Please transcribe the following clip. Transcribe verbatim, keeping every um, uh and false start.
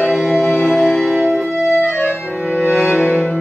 (no speech)